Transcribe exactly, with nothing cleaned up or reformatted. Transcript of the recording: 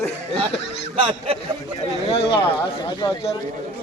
అరే, ఏమైవా? సాయంత్రం వచ్చారు.